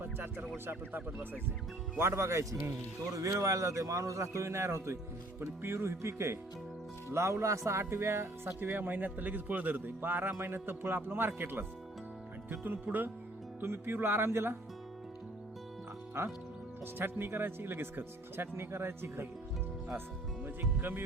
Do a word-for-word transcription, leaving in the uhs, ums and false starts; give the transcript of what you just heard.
चार चार वर्ष आपण तापत बसायचे, वाट बघायची, थोडं वेळ व्हायला जातोय, माणूस राहतोय नाही राहतोय. पण पेरू ही पीक आहे, लावलं असं आठव्या सातव्या महिन्यात तर लगेच फळ धरतंय, बारा महिन्यात तर फळ आपलं मार्केटलाच. आणि तिथून पुढं तुम्ही पेरूला आराम दिला, आ- आ? छाटणी करायची लगेच खत, छाटणी करायची खत, असं म्हणजे कमी.